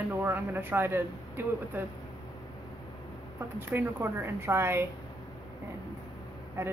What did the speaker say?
And or I'm gonna try to do it with the fucking screen recorder and try and edit.